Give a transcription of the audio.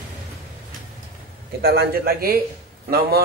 Kita lanjut lagi nomor.